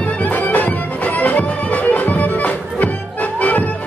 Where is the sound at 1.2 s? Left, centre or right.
Left.